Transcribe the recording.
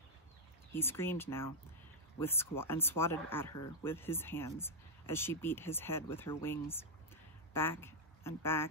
He screamed now and swatted at her with his hands as she beat his head with her wings. Back and back.